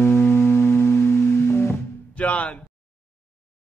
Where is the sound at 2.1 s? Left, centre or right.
Left.